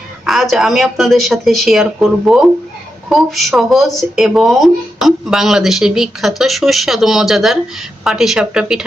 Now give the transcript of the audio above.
আজ আমি আপনাদের সাথে শেয়ার করব খুব সহজ এবং বাংলাদেশের বিখ্যাত সুস্বাদু মজাদার পাটিসাপটা পিঠা।